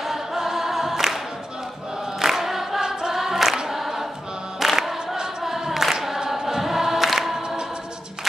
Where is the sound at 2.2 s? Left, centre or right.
Centre.